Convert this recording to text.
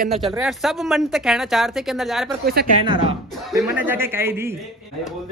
अंदर चल रहे हैं यार, सब मन तो कहना चाह रहे थे कि अंदर जा रहे, पर कोई से कह ना रहा, फिर मैंने जाके कह ही दी।